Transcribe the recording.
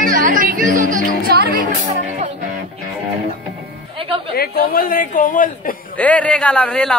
4 week नंतर आम्ही चालू करतो. ए कोमल रे कोमल. ए रे गाला रे.